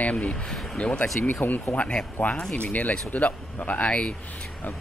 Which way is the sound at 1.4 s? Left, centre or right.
Left.